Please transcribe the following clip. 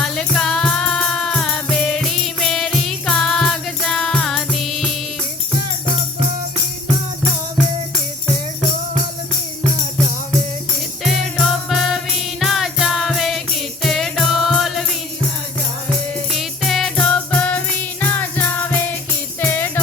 مالکا، بیڑی میری کاغذاں دی۔ کتے ڈب وی نہ جاوے، کتے ڈول وی نہ جاوے۔ کتے ڈب وی نہ جاوے، کتے ڈول وی نہ جاوے، کتے ڈب وی نہ جاوے، کتے۔